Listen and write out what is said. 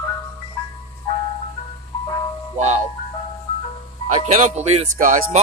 Wow. I cannot believe this, guys.